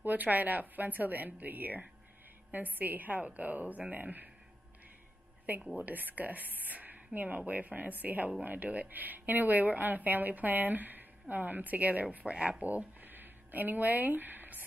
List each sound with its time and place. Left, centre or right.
0.0 s a woman's voice: right
5.8 s a woman's voice: right